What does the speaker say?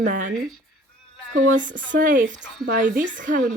Man who was saved by this helmet.